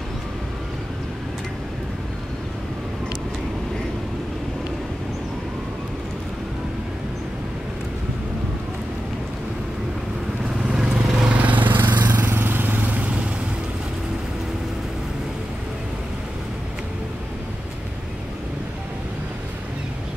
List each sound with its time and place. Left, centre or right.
10.7 s vehicle: right